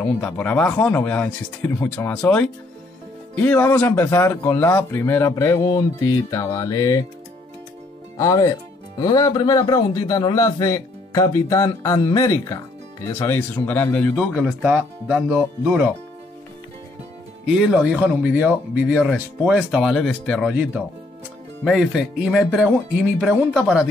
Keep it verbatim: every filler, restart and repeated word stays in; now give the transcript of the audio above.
Pregunta por abajo, no voy a insistir mucho más hoy. Y vamos a empezar con la primera preguntita, ¿vale? A ver, la primera preguntita nos la hace Capitán América, que ya sabéis, es un canal de YouTube que lo está dando duro. Y lo dijo en un vídeo, vídeo respuesta, ¿vale? De este rollito. Me dice, y, me pregu- y mi pregunta para ti.